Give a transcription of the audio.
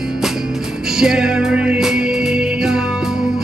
Sharing all.